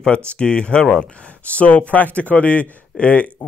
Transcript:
Heron. So practically,